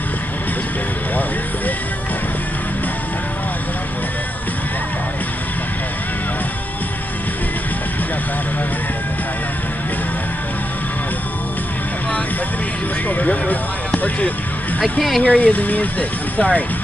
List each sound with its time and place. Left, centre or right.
13.1 s music: left
14.8 s speech: centre
15.2 s speech: left